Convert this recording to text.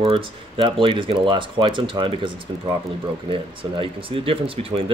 Words, that blade is going to last quite some time because it's been properly broken in. So now you can see the difference between